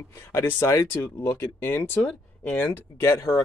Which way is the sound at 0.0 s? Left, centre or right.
Left.